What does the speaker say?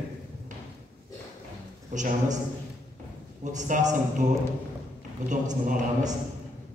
Qo'shamiz. 30 taqsim 4 butun qismini olamiz.